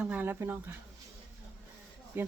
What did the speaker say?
ทำงานแล้วพี่น้องค่ะ